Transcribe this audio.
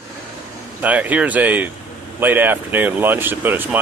Now, here's a late afternoon lunch to put a smile.